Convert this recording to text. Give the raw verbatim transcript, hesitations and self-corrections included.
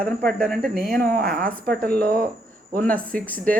పడ్డానంటే నేను హాస్పిటల్లో ఉన్న సిక్స్ డేస్.